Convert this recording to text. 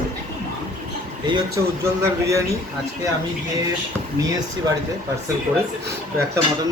এই হচ্ছে উজ্জ্বলদার বিরিয়ানি। আজকে আমি গিয়ে নিয়ে এসেছি বাড়িতে পার্সেল করে। তো একটা মটন।